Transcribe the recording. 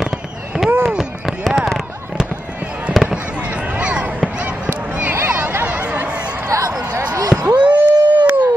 Woo! Yeah. Woo!